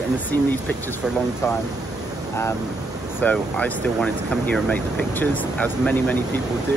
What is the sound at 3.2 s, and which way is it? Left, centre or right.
Speech, centre.